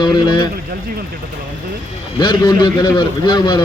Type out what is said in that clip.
அவர்களே, ஜல்ஜீவன் திட்டத்தில் வந்து மேற்கு ஒன்றிய தலைவர் விஜயகுமார்.